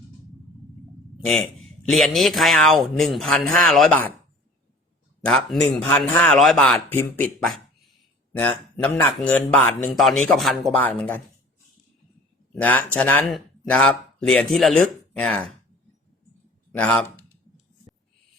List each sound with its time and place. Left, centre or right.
1.2 s a man's voice: centre
5.2 s a man's voice: centre
12.5 s a man's voice: centre
16.7 s speech: centre